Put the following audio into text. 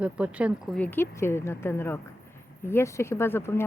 Wypoczynku w Egipcie na ten rok. Jeszcze chyba zapomniałam.